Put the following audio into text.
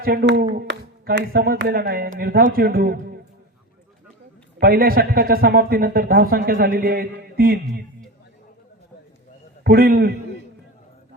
चेंडू काही समजलेला नाही, निर्धाव चेंडू. पहिल्या षटकाच्या समाप्तीनंतर धावसंख्या झालेली आहे 3. पुढील.